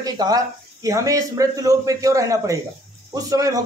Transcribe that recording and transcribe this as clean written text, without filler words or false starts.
के कहा कि हमें इस मृत्यु लोक पे क्यों रहना पड़ेगा। उस समय।